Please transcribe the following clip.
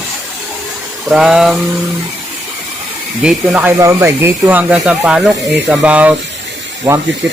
From Gate 2 na kayo bababa. Gate 2 hanggang Sampaloc is about 150.